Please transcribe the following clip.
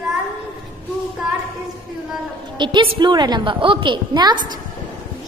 Two car is plural number. It is plural number. Okay, next.